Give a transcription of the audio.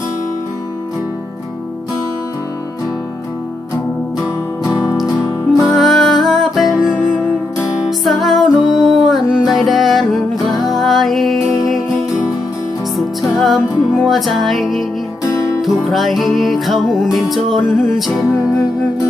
มาเป็น สาวนวลในแดนไกล สุดช้ำหัวใจ ถูกใครเขาหมิ่นจนชิน